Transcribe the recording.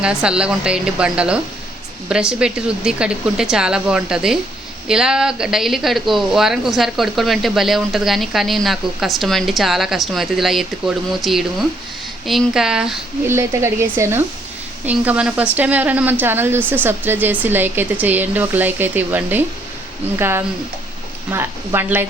చల్లగా ఉంటాయండి బండలు. బ్రష్ పెట్టి రుద్ది కడుక్కుంటే చాలా బాగుంటుంది. ఇలా డైలీ వారానికి ఒకసారి కడుక్కోవడం అంటే భలే ఉంటుంది. కానీ నాకు కష్టం అండి, చాలా కష్టం అవుతుంది ఇలా ఎత్తుకోవడము తీయడము. ఇంకా ఇల్లు అయితే కడిగేసాను. ఇంకా మన ఫస్ట్ టైం ఎవరైనా మన ఛానల్ చూస్తే సబ్స్క్రైబ్ చేసి లైక్ అయితే చేయండి, ఒక లైక్ అయితే ఇవ్వండి. ఇంకా మా బండలు అయితే.